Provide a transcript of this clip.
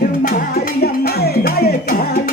மாரியம்மா தாயே.